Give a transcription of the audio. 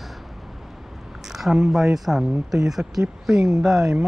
คันไบสันตี skipping ได้